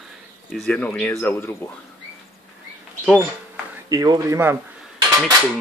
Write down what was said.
Iz jednog gnijezda u drugo. To i ovdje imam Mikulinu.